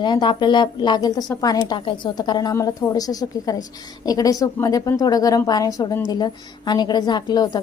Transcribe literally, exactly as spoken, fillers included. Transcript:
त्यानंतर आपल्याला लागेल तसं पाणी टाकायचं होतं, कारण आम्हाला थोडंसं सुकी करायची. इकडे सूपमध्ये पण थोडं गरम पाणी सोडून दिलं आणि इकडे झाकलं होतं.